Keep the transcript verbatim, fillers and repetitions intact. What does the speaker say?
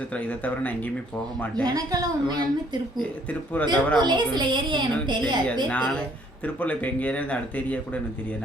இதை தவிர நான் எங்கேயுமே போக மாட்டேன். எனக்கெல்லாம் உண்மையாலுமே திருப்பூர். திருப்பூரை தவிர திருப்பூர்லயே சில ஏரியா எனக்கு தெரியாது, பேர் நான் திருப்பூர்ல இப்போ எங்கள் ஏரியா அடுத்த ஏரியா கூட எனக்கு தெரியாது.